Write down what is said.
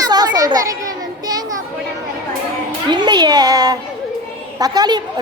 சொல்கிறேன். தேங்காய் போடாம. இல்லையே, தக்காளி.